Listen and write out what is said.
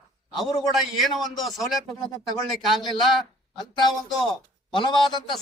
ಅವರು ಕೂಡ ಏನೋ ಒಂದು ಸೌಲಭ್ಯಗಳನ್ನು ತಗೊಳ್ಳಿಕ್ಕೆ ಆಗ್ಲಿಲ್ಲ. ಅಂತ ಒಂದು ಬಲವಾದಂತ.